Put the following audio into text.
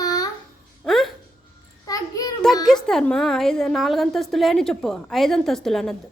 తగ్గిస్తారమ్మా. 4 అంతస్తులే అని చెప్పు, 5 అంతస్తులు అనద్దు.